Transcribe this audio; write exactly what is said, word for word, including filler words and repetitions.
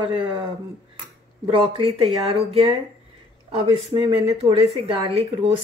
और ब्रोकली तैयार हो गया है। अब इसमें मैंने थोड़े से गार्लिक रोस्ट।